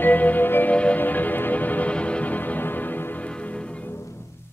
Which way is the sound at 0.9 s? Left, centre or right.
Left.